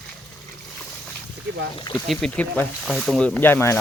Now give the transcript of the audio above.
ปิดคลิป ปิดคลิป ปิดคลิป ไปตรงอื่น ย้ายไม้แล้ว